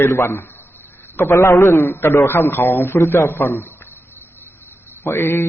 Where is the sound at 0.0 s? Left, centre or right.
Left.